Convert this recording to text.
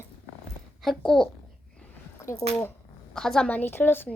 했고 그리고 가사 많이 틀렸습니다.